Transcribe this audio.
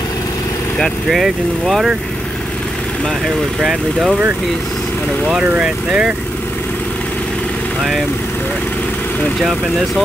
Got the dredge in the water. I'm out here with Bradley Dover. He's underwater right there. I am gonna jump in this hole.